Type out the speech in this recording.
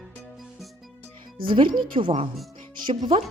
Зверніть увагу, щоб